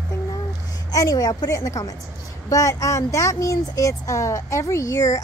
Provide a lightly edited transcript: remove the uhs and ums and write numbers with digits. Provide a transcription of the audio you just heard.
Anyway, I'll put it in the comments. But that means it's every year.